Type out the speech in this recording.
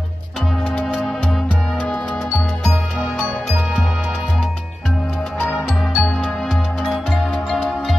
(no speech)